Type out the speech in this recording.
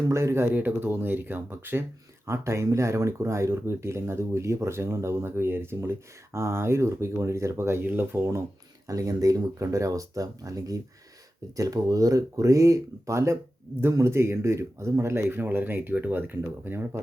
സിമ്പിളായ ഒരു കാര്യമായിട്ടൊക്കെ തോന്നുമായിരിക്കാം. പക്ഷേ ആ ടൈമിൽ അരമണിക്കൂർ 1000 ഉറുപ്പ്യ കിട്ടിയില്ലെങ്കിൽ അത് വലിയ പ്രശ്നങ്ങളുണ്ടാവും എന്നൊക്കെ വിചാരിച്ച് നമ്മൾ ആ 1000 ഉറുപ്പ്യക്ക് വേണ്ടിയിട്ട് ചിലപ്പോൾ കയ്യിലുള്ള ഫോണോ അല്ലെങ്കിൽ എന്തെങ്കിലും വിൽക്കേണ്ട ഒരവസ്ഥ, അല്ലെങ്കിൽ ചിലപ്പോൾ വേറെ കുറേ പല ഇതും നമ്മൾ ചെയ്യേണ്ടി വരും. അത് നമ്മുടെ ലൈഫിനെ വളരെ നെഗറ്റീവായിട്ട് ബാധിക്കുന്നുണ്ടാവും. അപ്പോൾ നമ്മൾ.